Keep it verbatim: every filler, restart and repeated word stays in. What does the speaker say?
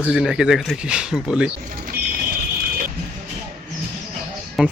প্রতিদিন একই জায়গা থেকে বলি।